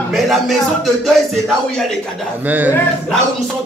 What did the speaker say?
Mais la maison de deuil, c'est là où il y a les cadavres. Amen. Là où nous sommes.